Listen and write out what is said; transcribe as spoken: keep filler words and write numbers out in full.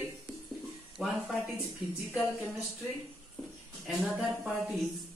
One part is physical chemistry, another part is.